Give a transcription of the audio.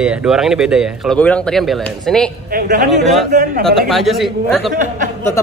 Ya, dua orang ini beda ya. Kalau gue bilang tadi kan balance. Ini Udahan nih, udahan. Tetap aja sih, tetap.